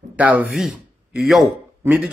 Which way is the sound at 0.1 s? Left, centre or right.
Centre.